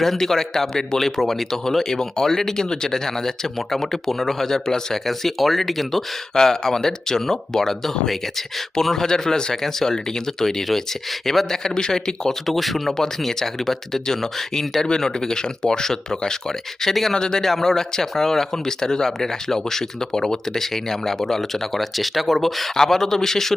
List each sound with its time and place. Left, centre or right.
0.0 s speech: centre
5.0 s speech: centre
12.5 s speech: centre
17.2 s speech: centre